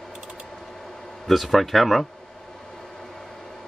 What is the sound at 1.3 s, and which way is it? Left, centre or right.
Speech, centre.